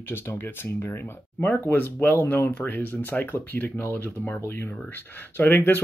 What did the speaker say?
Just don't get seen very much. Mark was well known for his encyclopedic knowledge of the Marvel Universe. So I think this